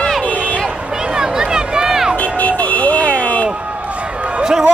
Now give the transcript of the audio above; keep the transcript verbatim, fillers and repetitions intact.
Look at that! Wow! Say